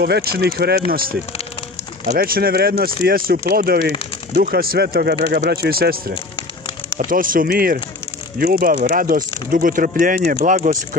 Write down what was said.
Večnih vrednosti. A večne vrednosti jesu plodovi Duha Svetoga, draga braćo i sestre. A to su mir, ljubav, radost, dugotrpljenje, blagost,